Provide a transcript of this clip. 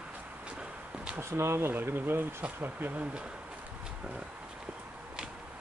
Cost an arm and a leg and the railway track right behind it.